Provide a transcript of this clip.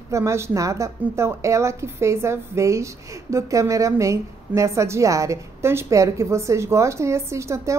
Para mais nada, então ela que fez a vez do cameraman nessa diária. Então espero que vocês gostem e assistam até.